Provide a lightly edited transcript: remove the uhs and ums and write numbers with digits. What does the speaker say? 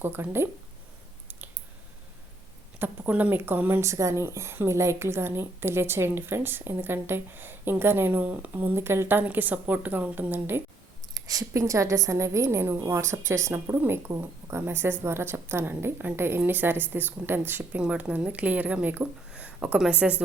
చేసుకోకండి. తప్పకుండా మీ కామెంట్స్ కానీ మీ లైక్లు కానీ తెలియచేయండి ఫ్రెండ్స్, ఎందుకంటే ఇంకా నేను ముందుకెళ్ళటానికి సపోర్ట్గా ఉంటుందండి. షిప్పింగ్ ఛార్జెస్ అనేవి నేను వాట్సాప్ చేసినప్పుడు మీకు ఒక మెసేజ్ ద్వారా చెప్తానండి. అంటే ఎన్ని శారీస్ తీసుకుంటే ఎంత షిప్పింగ్ పడుతుంది క్లియర్గా మీకు ఒక మెసేజ్.